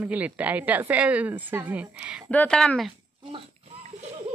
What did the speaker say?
ᱜᱮ ᱞᱮᱴᱟᱜᱼᱟ, ᱮᱴᱟᱜ ᱥᱮᱫ ᱥᱚᱡᱷᱮ᱾ ᱫᱚ ᱛᱟᱲᱟᱢ ᱢᱮ᱾